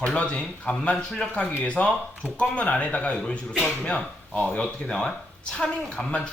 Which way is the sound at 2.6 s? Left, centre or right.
Left.